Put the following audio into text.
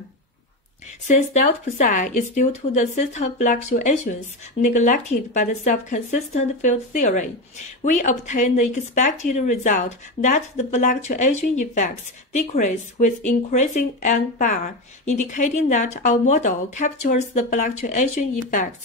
Since delta psi is due to the system fluctuations neglected by the self-consistent field theory, we obtain the expected result that the fluctuation effects decrease with increasing n bar, indicating that our model captures the fluctuation effects.